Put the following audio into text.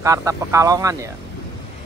Jakarta Pekalongan ya.